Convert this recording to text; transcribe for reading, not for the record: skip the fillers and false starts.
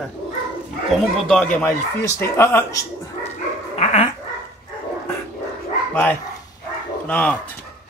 E como o Bulldog é mais difícil, tem... Vai. Pronto.